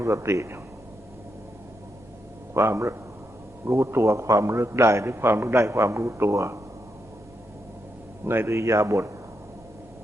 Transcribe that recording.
สติ ความ รู้ตัวความระลึกได้หรือความรู้ได้ความรู้ตัว ในอิริยาบถ